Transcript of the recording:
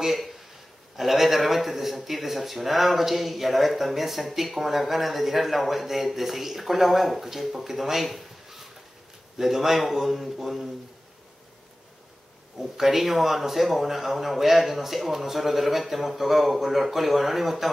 Que a la vez de repente te sentís decepcionado, ¿cachai? Y a la vez también sentís como las ganas de tirar la weá, de seguir con la weá, ¿cachai? Porque le tomáis un cariño, no sé, a una weá que no sé, pues nosotros de repente hemos tocado con los Alcohólicos Anónimos, estamos.